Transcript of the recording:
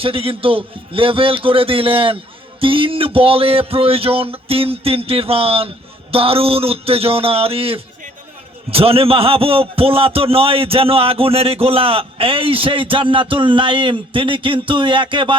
সেটি কিন্তু লেভেল করে দিলেন। 3 বলে প্রয়োজন 3-3টি রান। দারুণ উত্তেজনা আরিফ। জনি মাহবুব পোলা তো নয় যেন আগুনের গোলা, এই সেই জান্নাতুল নাইম, তিনি কিন্তু একেবারে।